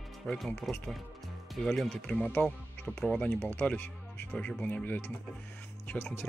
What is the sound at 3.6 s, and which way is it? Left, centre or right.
Speech, left.